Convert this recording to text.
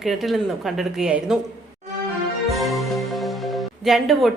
കിണറ്റിൽ നിന്നും കണ്ടെടുക്കുകയായിരുന്നു. 2 വോട്ട്.